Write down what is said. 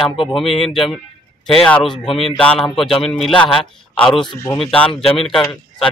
हमको भूमिहीन जमीन थे और उस भूमि दान हमको जमीन मिला है और उस भूमि दान जमीन का।